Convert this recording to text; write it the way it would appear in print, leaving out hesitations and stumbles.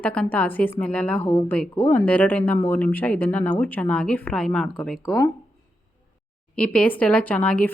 ತಕ್ಕಂಥ ಹಸಿ ಸ್ಮೆಲ್ಲೆಲ್ಲ ಹೋಗಬೇಕು. ಒಂದೆರಡರಿಂದ 3 ನಿಮಿಷ ಇದನ್ನು ನಾವು ಚೆನ್ನಾಗಿ ಫ್ರೈ ಮಾಡ್ಕೋಬೇಕು. ಈ ಪೇಸ್ಟ್ ಎಲ್ಲ ಚೆನ್ನಾಗಿ.